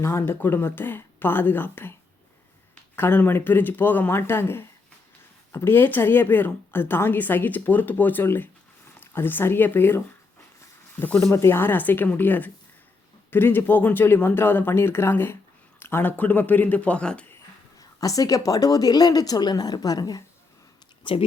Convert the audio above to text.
நான் அந்த குடும்பத்தை பாதுகாப்பேன். கணவன் மனைவி பிரிஞ்சு போக மாட்டாங்க. அப்படியே சரியாக போயிடும். அது தாங்கி சகிச்சு பொறுத்து போக சொல்லு, அது சரியாக போயிடும். அந்த குடும்பத்தை யாரும் அசைக்க முடியாது. பிரிஞ்சு போகும்னு சொல்லி மந்திரவாதம் பண்ணியிருக்கிறாங்க. ஆனால் குடும்பம் பிரிந்து போகாது, அசைக்கப்படுவது இல்லை என்று சொல்லுனாரு பாருங்க. ஜெபி.